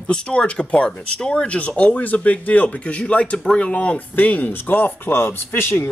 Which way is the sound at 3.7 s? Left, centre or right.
Left.